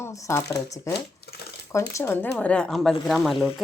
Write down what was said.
சாப்பிட்றதுக்கு. கொஞ்சம் வந்து ஒரு 50 கிராம் அளவுக்கு.